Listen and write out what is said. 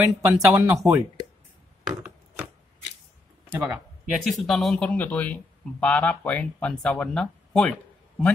55 volt. हे बघा, याची सुद्धा नोंद करून घेतोय, 12.55 व्होल्ट.